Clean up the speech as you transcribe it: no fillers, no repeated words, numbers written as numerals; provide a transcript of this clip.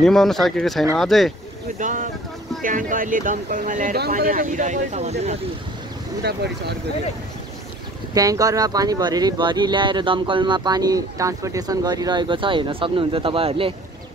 निभाउन सकेको छैन अझै। ट्याङ्करले दमकलमा ल्याएर पानी हालिरहेको छ भन्नु न। ट्याङ्करमा पानी भरि ल्याएर दमकलमा पानी ट्रान्सपोर्टेसन गरिरहेको छ, हेर्न सक्नुहुन्छ तपाईँहरूले।